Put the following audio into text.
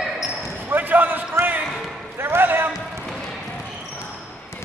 Switch on the screen. Stay with him.